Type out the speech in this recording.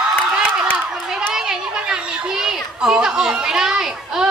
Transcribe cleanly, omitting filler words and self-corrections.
มันได้ไหมล่ะ มันไม่ได้ไงนี่มางานมีพี่ อ๋อ พี่จะออกไม่ได้ เอ